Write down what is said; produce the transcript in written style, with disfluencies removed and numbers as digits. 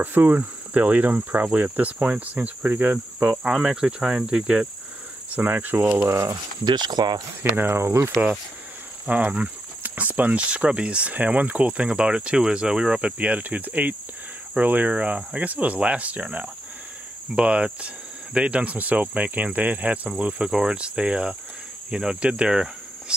Food, they'll eat them probably at this point, seems pretty good. But I'm actually trying to get some actual dishcloth, you know, loofah, sponge scrubbies. And one cool thing about it too is we were up at Beatitudes 8 earlier, I guess it was last year now, but they'd done some soap making, they had had some loofah gourds, they you know, did their